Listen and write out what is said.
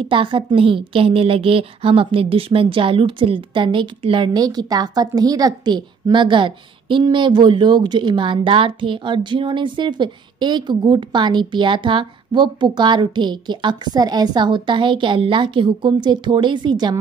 ताकत नहीं। कहने लगे, हम अपने दुश्मन जालूत से लड़ने की ताकत नहीं रखते। मगर इनमें वो लोग जो ईमानदार थे और जिन्होंने सिर्फ एक घूंट पानी पिया था, वो पुकार उठे कि अक्सर ऐसा होता है कि अल्लाह के हुक्म से थोड़ी सी।